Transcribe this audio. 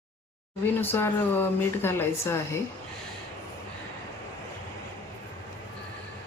चवीनुसार मीठ घालायचं आहे.